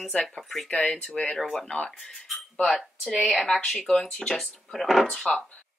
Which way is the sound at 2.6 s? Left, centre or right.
Centre.